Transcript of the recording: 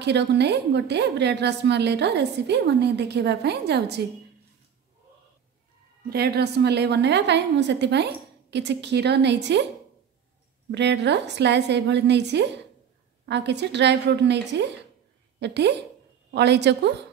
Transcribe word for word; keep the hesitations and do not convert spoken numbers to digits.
କ୍ଷୀରକୁ ନେଇ ଗୋଟିଏ ବ୍ରେଡ଼୍ ରସମଲେଇର ରେସିପି ବନେଇ ଦେଖାଇବା ପାଇଁ ଯାଉଛି। ବ୍ରେଡ଼୍ ରସମଲେଇ ବନେଇବା ପାଇଁ ମୁଁ ସେଥିପାଇଁ କିଛି କ୍ଷୀର ନେଇଛି, ବ୍ରେଡ଼୍ର ସ୍ଲାଇସ୍ ଏଇଭଳି ନେଇଛି, ଆଉ କିଛି ଡ୍ରାଏ ଫ୍ରୁଟ୍ ନେଇଛି। ଏଠି ଅଳେଇଚକୁ।